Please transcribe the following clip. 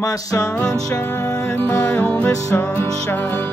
My sunshine, my only sunshine.